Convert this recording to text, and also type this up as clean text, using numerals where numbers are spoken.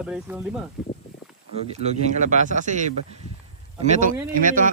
Brace lang lima. Lugi ing kalabasa kasi, metung